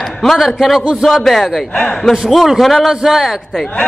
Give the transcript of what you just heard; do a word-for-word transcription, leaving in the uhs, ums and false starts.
Madarkana ku soo beegay, mashquulkana la soo eegtay.